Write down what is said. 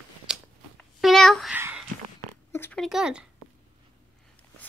You know, looks pretty good.